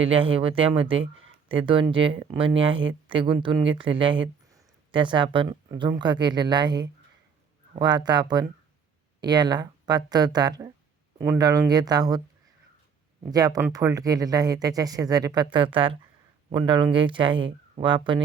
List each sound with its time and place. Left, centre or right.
0.0 s speech: right
13.3 s speech: centre